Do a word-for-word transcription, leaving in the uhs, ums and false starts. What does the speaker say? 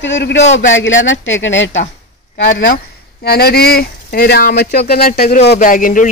ഇതൊരു ഗ്രോ ബാഗിലാണ് നട്ടേക്കണേ കേട്ടാ. കാരണം ഞാനൊരു രാമച്ചൊക്കെ നട്ട ഗ്രോ ബാഗിന്റെ ഉള്ളിൽ.